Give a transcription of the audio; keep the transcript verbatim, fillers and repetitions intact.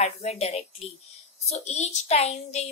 Hardware directly. So each time they